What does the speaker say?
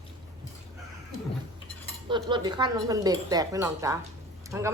รถอีกคันนึงเพิ่นเบรกแตกพี่น้องจ๋ามันก็